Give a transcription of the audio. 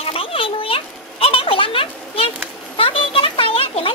Là bán 20 á, ê bán 15 á nha. Có cái lắc tay á thì mới.